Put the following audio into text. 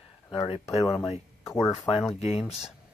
And I already played one of my quarterfinal games.